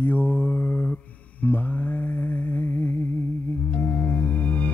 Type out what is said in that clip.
You're mine.